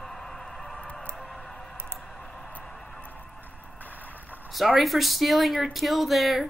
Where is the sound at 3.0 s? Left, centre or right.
Left.